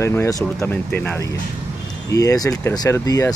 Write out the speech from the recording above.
No hay absolutamente nadie. Y es el tercer día.